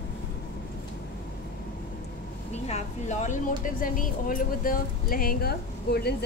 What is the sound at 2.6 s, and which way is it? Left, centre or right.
Speech, left.